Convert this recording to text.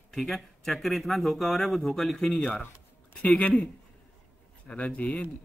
ठीक है, चेक करें, इतना धोखा हो रहा है, वो धोखा लिखे नहीं जा रहा, ठीक है नहीं। चलो जी।